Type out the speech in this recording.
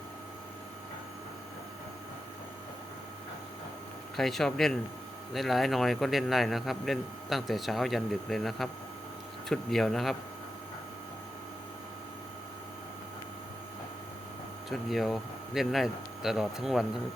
ใครชอบเล่นหลายๆหน่อยก็เล่นได้นะครับ เล่นตั้งแต่เช้ายันดึกเลยนะครับ ชุดเดียวนะครับ ชุดเดียวเล่นได้ตลอดทั้งวันทั้ง